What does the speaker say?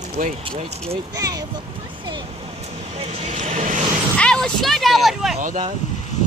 Wait, wait, wait. É, eu vou com você. I was sure that would work. Hold on.